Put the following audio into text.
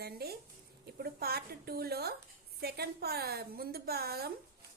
అండి. ఇప్పుడు పార్ట్ 2లో సెకండ్ ముందు భాగం.